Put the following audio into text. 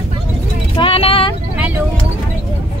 Sohana. Hello.